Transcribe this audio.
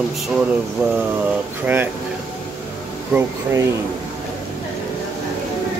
Some sort of crack cocaine.